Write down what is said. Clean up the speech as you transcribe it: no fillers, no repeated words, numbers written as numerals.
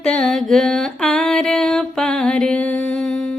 ग आर पार.